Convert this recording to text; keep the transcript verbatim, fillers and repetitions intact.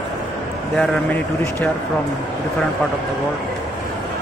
There are many tourists here from different part of the world.